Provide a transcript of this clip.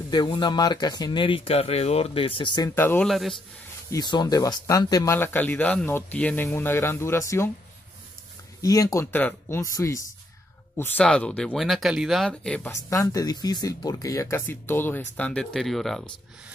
De una marca genérica alrededor de $60 y son de bastante mala calidad, no tienen una gran duración. Y encontrar un switch usado de buena calidad es bastante difícil porque ya casi todos están deteriorados.